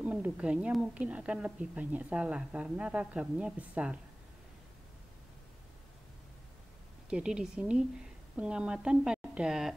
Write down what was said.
Menduganya mungkin akan lebih banyak salah karena ragamnya besar. Jadi di sini pengamatan pada